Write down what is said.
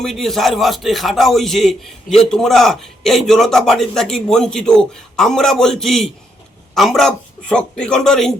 Committee 4-5টি খাটা হয়েছে যে তোমরা এই জনতা পার্টির থেকে বঞ্চিত। আমরা বলছি, আমরা শক্তিখণ্ডের।